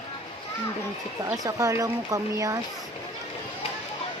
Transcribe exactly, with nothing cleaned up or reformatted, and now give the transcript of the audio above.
Nandun sa taas, akala mo kamyas.